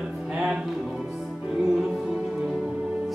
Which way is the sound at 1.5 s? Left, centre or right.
Centre.